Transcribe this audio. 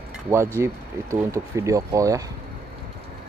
Wajib itu untuk video call ya.